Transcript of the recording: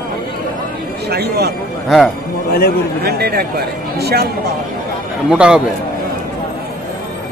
হ্যাঁ, একবারে বিশাল মোটা হবে।